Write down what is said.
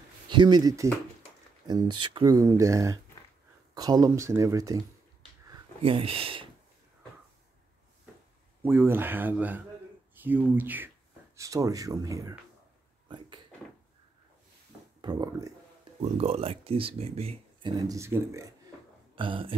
Humidity and screwing the columns and everything. Yes, we will have a huge storage room here. Like probably will go like this maybe, and then it's gonna be.